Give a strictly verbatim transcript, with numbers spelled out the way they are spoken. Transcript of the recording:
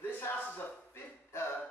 This house is a fifth, uh,